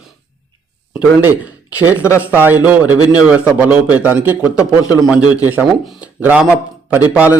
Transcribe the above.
చూడండి, క్షేత్రస్థాయిలో రెవెన్యూ వ్యవస్థ బలోపేతానికి కొత్త పోస్టులు మంజూరు చేశాము. గ్రామ పరిపాలన.